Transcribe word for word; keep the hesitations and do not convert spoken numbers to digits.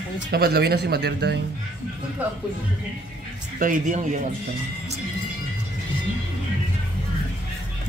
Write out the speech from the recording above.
Nabadlawin na si Mother Day. Pwede ang iyang agtang.